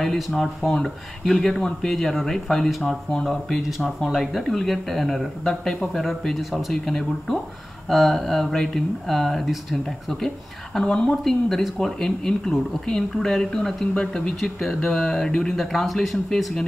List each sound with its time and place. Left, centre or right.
0.0 s speech: centre
13.9 s speech: centre